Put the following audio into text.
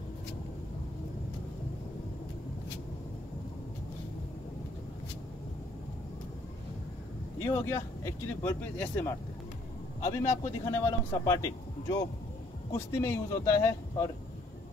ये हो गया। एक्चुअली बर्पीज ऐसे मारते हैं। अभी मैं आपको दिखाने वाला हूँ सपाटे, जो कुश्ती में यूज होता है और।